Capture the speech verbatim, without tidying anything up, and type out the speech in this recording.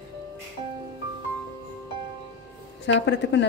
சாப்பிட்றதுக்கும்.